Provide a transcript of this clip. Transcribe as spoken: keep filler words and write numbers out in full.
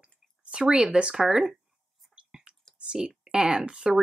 Three of this card. See, and three.